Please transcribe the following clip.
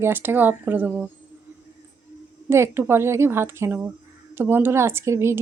গ্যাসটাকে অফ করে দেবো। দিয়ে একটু পরে আর কি ভাত খেয়ে নেবো। তো বন্ধুরা, আজকের ভিডিও।